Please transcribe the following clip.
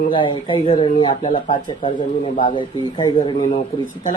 मुलगा आहे, काही गरज नाही आपल्याला, 5 एकर जमीन आहे बागायती, काही गरज नाही नोकरीची त्याला.